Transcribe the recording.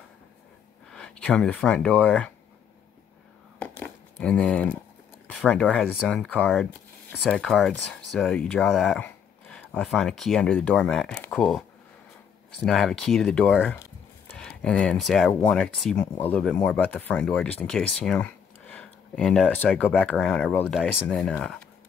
You come to the front door, and then the front door has its own card, set of cards, so you draw that. I find a key under the doormat. Cool. So now I have a key to the door, and then say I want to see a little bit more about the front door just in case, you know. And so I go back around, I roll the dice, and then